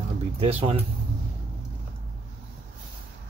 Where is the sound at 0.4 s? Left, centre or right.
Right.